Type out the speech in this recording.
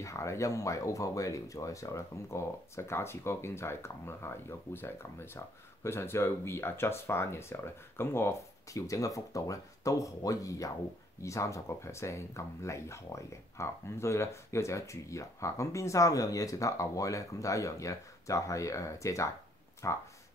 下咧，因為 overvalue 咗嘅時候咧，咁個就假設嗰個經濟係咁啦嚇，而個股市係咁嘅時候，佢嘗試去 readjust 翻嘅時候咧，咁個調整嘅幅度咧都可以有二三十個 percent 咁厲害嘅嚇，咁所以咧呢個值得注意啦嚇。咁邊三樣嘢值得 avoid 咧？咁第一樣嘢咧就係借債嚇。